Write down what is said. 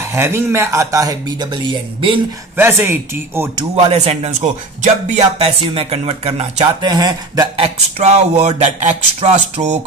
Having में आता है BEEN been, वैसे ही TO2 वाले सेंटेंस को जब भी आप पैसिव में कन्वर्ट करना चाहते हैं, the extra word, that extra stroke.